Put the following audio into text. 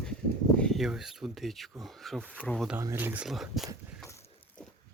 І ось тут дичку, щоб провода не лізло.